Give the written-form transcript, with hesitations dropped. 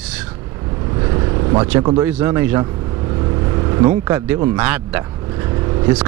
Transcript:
Motinha com 2 anos aí já. Nunca deu nada. Risco.